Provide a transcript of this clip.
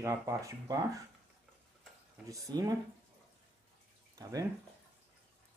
Tirar a parte de baixo, de cima, tá vendo?